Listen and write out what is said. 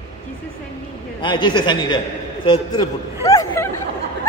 Jesus sent me here. Ah, Jesus sent me here. செத்துரு.